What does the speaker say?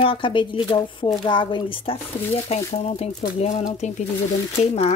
Eu acabei de ligar o fogo, a água ainda está fria, tá? Então não tem problema, não tem perigo de eu me queimar.